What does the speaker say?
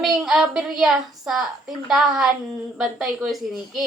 Kaming aberya sa tindahan, bantay ko si Nikki.